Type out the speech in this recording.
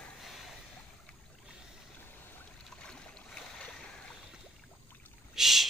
Shh.